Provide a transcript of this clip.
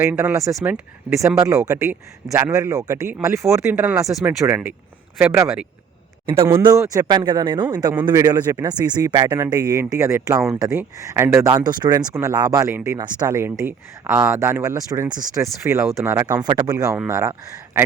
Internal assessment, డిసెంబర్లో ఒకటి, జనవరిలో ఒకటి, మళ్ళీ fourth internal assessment చూడండి ఫిబ్రవరి. ఇంతకుముందు చెప్పాను కదా నేను, ఇంతకుముందు వీడియోలో చెప్పిన సీసీఈ ప్యాటర్న్ అంటే ఏంటి, అది ఎట్లా ఉంటుంది, అండ్ దాంతో స్టూడెంట్స్కి ఉన్న లాభాలు ఏంటి, నష్టాలు ఏంటి, దానివల్ల students stress feel అవుతున్నారా, కంఫర్టబుల్గా ఉన్నారా, అండ్.